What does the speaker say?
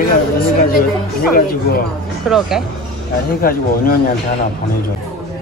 해가지고 그러게. 해가지고 온연이한테 하나 보내줘.